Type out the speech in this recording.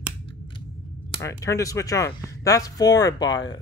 Alright, turn the switch on. That's forward bias.